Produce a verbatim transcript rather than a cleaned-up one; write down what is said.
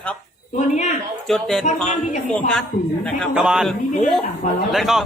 ตัวเนี้ย จุดเด่นของโฟกัสนะครับ กระบาล และก็